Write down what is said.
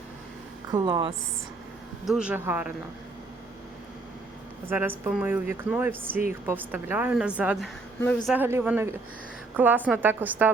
Клас. Дуже гарно. Зараз помию вікно і всі їх повставляю назад. Ну і взагалі вони класно так.